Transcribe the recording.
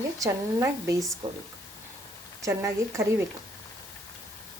ಚೆನ್ನಾಗಿ ಬೇಯಿಸ್ಕೋಬೇಕು, ಚೆನ್ನಾಗಿ ಕರಿಬೇಕು.